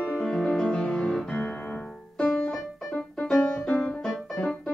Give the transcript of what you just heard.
(no speech)